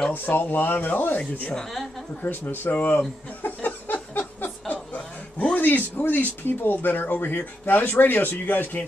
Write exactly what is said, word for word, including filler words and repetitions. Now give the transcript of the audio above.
Salt and lime and all that good stuff for Christmas. So, um, Salt and lime. Who are these? Who are these people that are over here? Now it's radio, so you guys can't.